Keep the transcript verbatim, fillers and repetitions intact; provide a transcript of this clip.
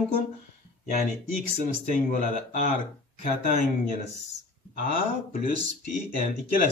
Mumkin. Ya'ni ximiz teng bo'ladi r kotangens a plus p n. Ikkalasi.